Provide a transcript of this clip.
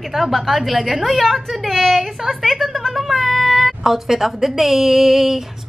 Kita bakal jelajah New York today. So stay tune, teman-teman. Outfit of the day.